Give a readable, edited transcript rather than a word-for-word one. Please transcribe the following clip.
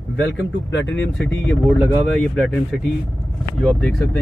Welcome to platinum city, ये board लगा हुआ है, ये प्लेटिनम सिटी जो आप देख सकते हैं।